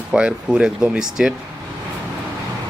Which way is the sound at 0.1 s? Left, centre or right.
Centre.